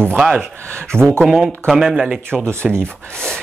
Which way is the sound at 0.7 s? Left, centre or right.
Right.